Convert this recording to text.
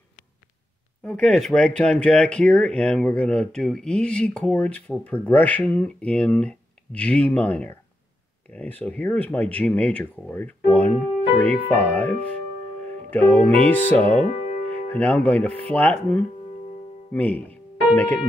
Okay, it's Ragtime Jack here, and we're going to do easy chords for progression in G minor. Okay, so here is my G major chord, 1, 3, 5, Do, Mi, So. And now I'm going to flatten Mi, make it